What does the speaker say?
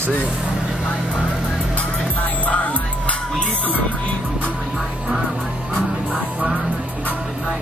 See you.